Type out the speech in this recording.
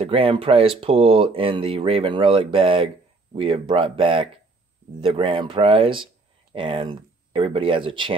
The grand prize pool in the Raven Relic bag, we have brought back the grand prize, and everybody has a chance.